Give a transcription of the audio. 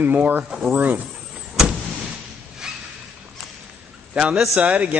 More room. Down this side, again,